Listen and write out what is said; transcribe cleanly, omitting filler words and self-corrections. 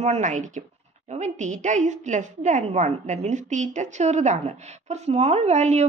1 ആയിരിക്കും. When theta is less than 1, that means theta ചെറുതാണ്. For small value.